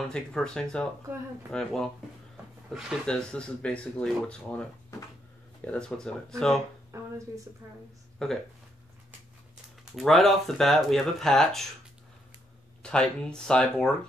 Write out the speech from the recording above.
Want to take the first things out? Go ahead. All right, well, let's get this. This is basically what's on it. Yeah, that's what's in it. So I want to be surprised. Okay. Right off the bat, we have a patch. Titan Cyborg.